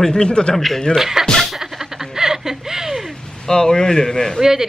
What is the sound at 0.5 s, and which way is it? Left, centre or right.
Speech, centre.